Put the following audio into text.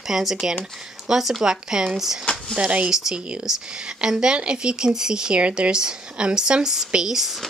Pens again, lots of black pens that I used to use. And then if you can see here, there's some space.